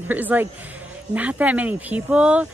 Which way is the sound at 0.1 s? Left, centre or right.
Centre.